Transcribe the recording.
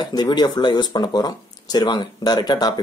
இந்த வீடியோ ஃபுல்லா யூஸ் பண்ண போறோம். சரி வாங்க டைரக்டா டாபிக்.